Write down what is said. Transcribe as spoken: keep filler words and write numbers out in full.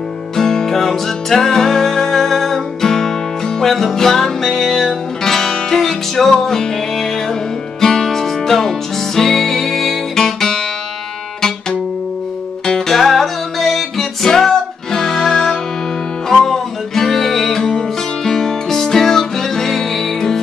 Comes a time when the blind man takes your hand, says, don't you see? Gotta make it somehow on the dreams you still believe.